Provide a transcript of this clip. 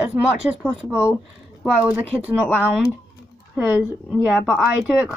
As much as possible while the kids are not round, because yeah, but I do it.